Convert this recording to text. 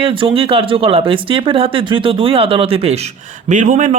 জঙ্গি কার্যকলাপ, এসটিএফ এর হাতে ধৃত দুই, আদালতে পেশ। বীরভূমের।